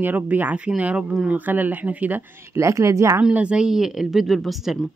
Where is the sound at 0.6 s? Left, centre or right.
Right.